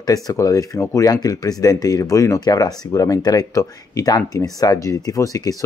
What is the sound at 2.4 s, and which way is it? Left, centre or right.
Speech, left.